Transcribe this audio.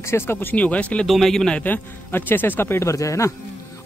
से इसका कुछ नहीं होगा, इसके लिए 2 मैगी बनाए थे, अच्छे से इसका पेट भर जाए ना।